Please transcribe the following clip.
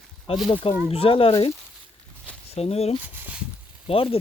Hadi bakalım, güzel arayın. Sanıyorum vardır.